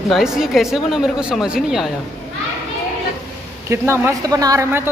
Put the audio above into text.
Guys ये कैसे बना मेरे को समझ ही नहीं आया। कितना मस्त बना रहे, मैं तो।